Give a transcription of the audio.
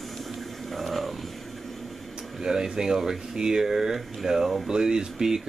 We got anything over here? No. Blady's Beaker.